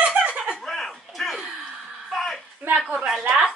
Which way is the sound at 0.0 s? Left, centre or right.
Right.